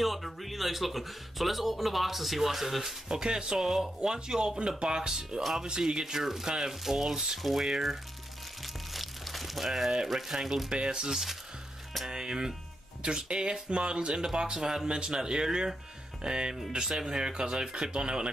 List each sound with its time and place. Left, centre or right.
0.0 s speech: centre
3.2 s speech: right
4.6 s speech: right
4.8 s speech: right
6.7 s speech: centre
7.4 s speech: centre
8.9 s a sound: centre
10.0 s speech: centre
10.7 s speech: right